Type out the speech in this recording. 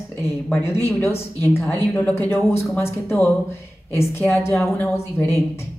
Varios libros, y en cada libro lo que yo busco más que todo es que haya una voz diferente.